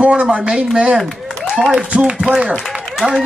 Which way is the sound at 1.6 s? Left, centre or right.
Centre.